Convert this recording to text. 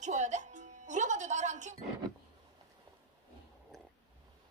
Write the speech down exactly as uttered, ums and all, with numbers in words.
키워야 돼? 우리 엄마도 나를 안 키워.